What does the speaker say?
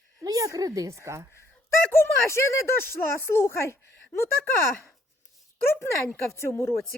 Ну як редиска? Та кума, ще не дошла, слухай. Ну така крупненька в цьому році.